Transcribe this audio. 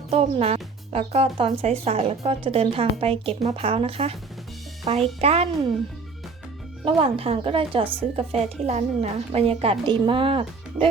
ต้มนะ แล้วก็ตอนสายๆแล้วก็จะเดินทางไปเก็บมะพร้าวนะคะ ไปกัน ระหว่างทางก็ได้จอดซื้อกาแฟที่ร้านหนึ่งนะ บรรยากาศดีมาก ด้วย